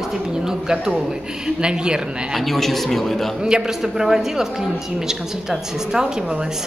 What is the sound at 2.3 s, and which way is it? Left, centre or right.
Speech, centre.